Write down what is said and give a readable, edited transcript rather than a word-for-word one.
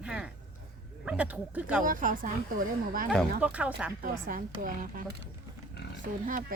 5มันก็ถูกคือเก่า ว่าเขาสามตัวได้หมู่บ้าน ครับ เนาะ ก็เข้าสามตัว เข้าสามตัวนะคะ ก็ถูก 058